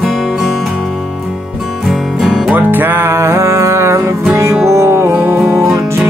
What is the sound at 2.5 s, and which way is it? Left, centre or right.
Music, right.